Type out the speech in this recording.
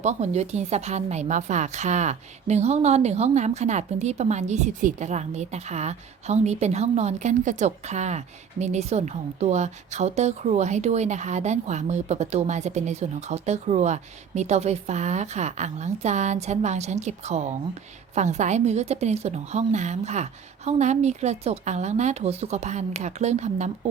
พหลโยธินสะพานใหม่มาฝากค่ะ 1 ห้องนอน 1 ห้องน้ำขนาดพื้นที่ประมาณ 24 ตารางเมตรนะคะ ห้องนี้เป็นห้องนอนกั้นกระจกค่ะ มีในส่วนของตัวเคาน์เตอร์ครัวให้ด้วยนะคะ ด้านขวามือเปิดประตูมาจะเป็นในส่วนของเคาน์เตอร์ครัว มีเตาไฟฟ้าค่ะ อ่างล้างจาน ชั้นวางชั้นเก็บของ ฝั่งซ้ายมือก็จะเป็นในส่วนของห้องน้ำค่ะ ห้องน้ำมีกระจกอ่างล้างหน้าโถสุขภัณฑ์ค่ะ เครื่องทำน้ำอุ่น